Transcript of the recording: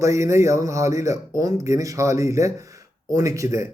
Da yine yalın haliyle 10, geniş haliyle 12'de.